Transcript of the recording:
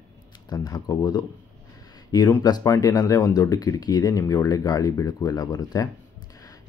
ತಂದು ಹಾಕೋಬೋದು. ಈ room plus point ಏನಂದರೆ ಒಂದು ದೊಡ್ಡ ಕಿಟಕಿ ಇದೆ, ನಿಮಗೆ ಒಳ್ಳೆ ಗಾಳಿ ಬೆಳಕು ಎಲ್ಲ ಬರುತ್ತೆ.